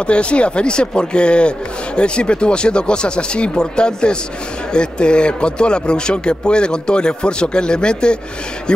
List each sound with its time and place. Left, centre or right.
0.0 s speech: left